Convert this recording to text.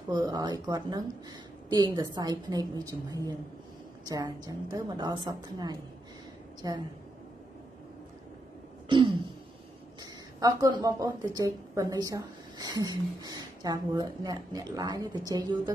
ធ្វើឲ្យគាត់នឹងទាញសរសៃភ្នែកមួយចំហៀងចាអញ្ចឹងទៅមកដល់សប្តាហ៍ថ្ងៃចាអរគុណបងប្អូនទៅជែកប៉ុណ្ណេះចុះចាព្រោះអ្នក live នេះទៅជែកយូរទៅ។